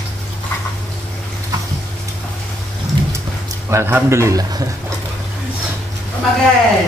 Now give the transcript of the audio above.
Alhamdulillah. Oke.